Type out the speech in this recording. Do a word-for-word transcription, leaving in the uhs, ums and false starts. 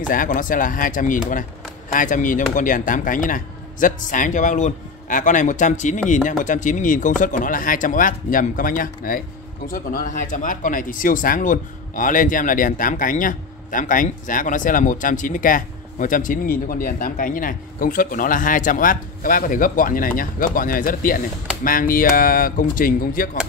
Giá của nó sẽ là hai trăm nghìn các bác này, hai trăm nghìn cho một con đèn tám cánh như này, rất sáng cho bác luôn. À, con này một trăm chín mươi nghìn nhá, một trăm chín mươi nghìn, công suất của nó là hai trăm oát, nhầm các bác nhá. Đấy, công suất của nó là hai trăm oát, con này thì siêu sáng luôn. Đó, lên cho em là đèn tám cánh nhá, tám cánh, giá của nó sẽ là một trăm chín mươi k, một trăm chín mươi nghìn cho con đèn tám cánh như này, công suất của nó là hai trăm oát. Các bác có thể gấp gọn như này nhá, gấp gọn như này rất là tiện này, mang đi uh, công trình công chiếc hoặc.